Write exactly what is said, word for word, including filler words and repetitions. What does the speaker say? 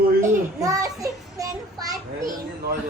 No, six, ten, five, three. নয়।